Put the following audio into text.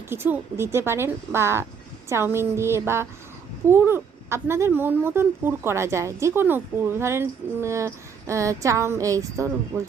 কিছু দিতে পারেন, বা চাউমিন দিয়ে বা পুর আপনাদের মন মতন পুর করা যায়, যে কোনো পুর। ধরেন এই তো।